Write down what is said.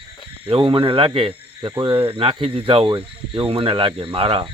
એવું મને લાગે કે કોઈ નાખી દીધા હોય એવું મને લાગે મારા.